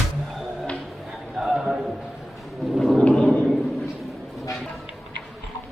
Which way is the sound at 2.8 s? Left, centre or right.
Centre.